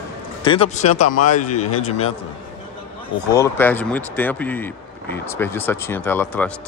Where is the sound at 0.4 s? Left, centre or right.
Centre.